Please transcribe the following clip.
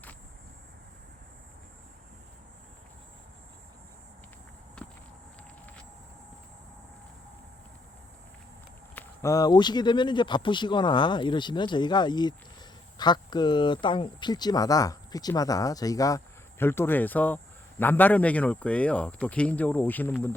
오시게 되면 이제 바쁘시거나 이러시면 저희가 이 각 그 땅 필지마다 저희가 별도로 해서 남발을 매겨 놓을 거예요. 또 개인적으로 오시는 분들.